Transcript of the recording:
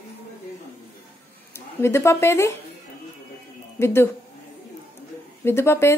విద్దు పప్పు ఏది? విద్దు పప్పు ఏది?